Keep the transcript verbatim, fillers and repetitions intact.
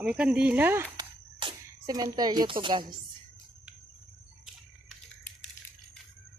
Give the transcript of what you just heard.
May kandila. Cementerio to, guys.